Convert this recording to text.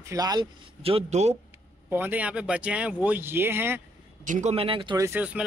फिलहाल जो दो पौधे यहाँ पे बचे हैं वो ये हैं, जिनको मैंने थोड़े से उसमें।